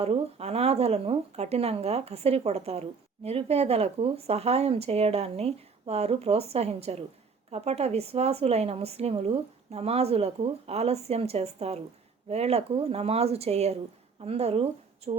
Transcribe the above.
వారు అనాథలను కఠినంగా కసిరి కొడతారు. నిరుపేదలకు సహాయం చేయడాన్ని వారు ప్రోత్సహించరు. కపట విశ్వాసులైన ముస్లిములు నమాజులకు ఆలస్యం చేస్తారు. వేళకు నమాజు చేయరు. అందరూ.